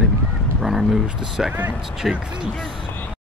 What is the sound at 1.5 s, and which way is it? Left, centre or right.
Speech, right.